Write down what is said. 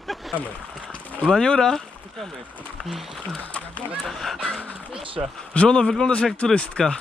Baniura! Żono, wyglądasz jak turystka.